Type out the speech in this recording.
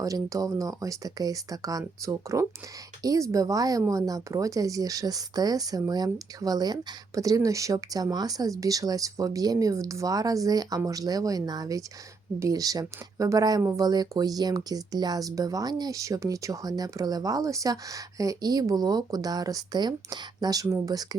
Орієнтовно ось такий стакан цукру і збиваємо на протязі 6-7 хвилин. Потрібно, щоб ця маса збільшилась в об'ємі в 2 рази, а можливо й навіть більше. Вибираємо велику ємкість для збивання, щоб нічого не проливалося і було куди рости нашому бисквіту.